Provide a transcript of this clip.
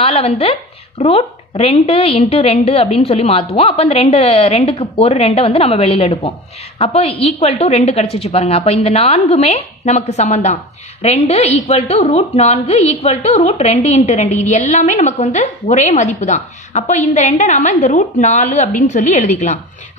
4 வந்து root 2 into 2 அப்படின்னு சொல்லி மாற்றுவோம். அப்போ அந்த ரெண்டுக்கு ஒரு ரெண்டை வந்து நம்ம வெளியில் எடுப்போம். அப்போ ஈக்குவல் டு 2 கிடச்சிச்சு பாருங்க. அப்போ இந்த நான்குமே நமக்கு சமந்தான். 2 equal to root 4 equal to root 2 into 2, இது எல்லாமே நமக்கு வந்து ஒரே மதிப்பு தான். அப்போ இந்த ரெண்டை நாம இந்த ரூட் 4 அப்படின்னு சொல்லி எழுதிக்கலாம்.